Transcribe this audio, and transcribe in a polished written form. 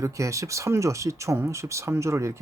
이렇게 13조, 시총 13조를 이렇게.